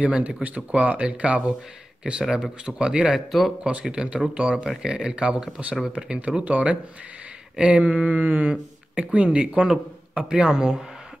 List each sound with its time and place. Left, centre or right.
0.0 s speech: right
3.3 s speech: centre
3.8 s speech: centre